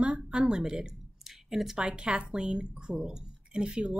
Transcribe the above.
Unlimited, and it's by Kathleen Krull. And if you